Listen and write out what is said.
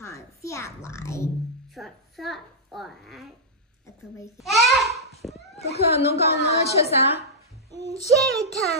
下来，甩甩来。看看，侬讲侬要吃啥？嗯，西餐。